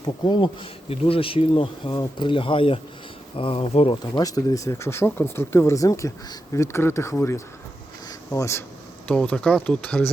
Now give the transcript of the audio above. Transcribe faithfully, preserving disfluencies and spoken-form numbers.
По колу і дуже щільно е, прилягає е, ворота. Бачите, дивіться, якщо що, конструктив резинки відкритих воріт. Ось, то така тут резинка.